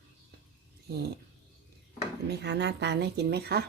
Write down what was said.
นี่ เห็นไหมคะหน้าตาน่ากินไหมคะ